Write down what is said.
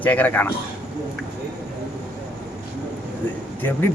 சேகரை காணோம். இது எப்படி?